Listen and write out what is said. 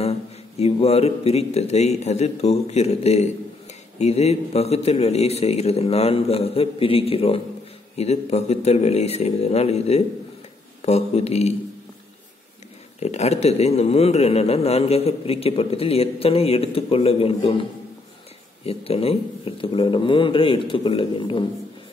இவ்வாறு பிரித்ததை அது தொகுக்கிறது. இது பகுத்தல் வேலையை செய்கிறது. நான்காக பிரிக்கிறோம். இது பகுத்தல் வேலையை செய்வதனால் இது பகுதி. அடுத்தது இந்த 3 என்னன்னா நான்காக பிரிக்கப்பட்டதில் எத்தனை எடுத்துக்கொள்ள வேண்டும்? எத்தனை எடுத்துக்கொள்ள வேண்டும்? 3 எடுத்துக்கொள்ள வேண்டும்.